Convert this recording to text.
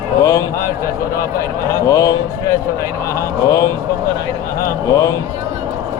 ఓం మహావిష్ణుస్వరూపాయ నమః. ఓం విశ్వేశ్వరాయ నమః. ఓం విశ్వంబరాయ నమః. ఓం.